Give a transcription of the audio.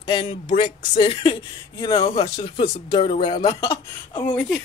And bricks and, you know, I should have put some dirt around. I'm only kidding.